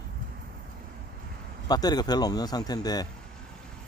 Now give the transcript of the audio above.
배터리가 별로 없는 상태인데.